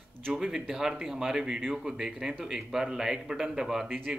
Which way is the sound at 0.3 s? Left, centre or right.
Centre.